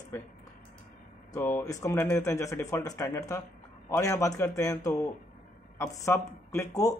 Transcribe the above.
पे, तो इसको हम रहने देते हैं जैसे डिफ़ॉल्ट स्टैंडर्ड था। और यहाँ बात करते हैं तो अब सब क्लिक को।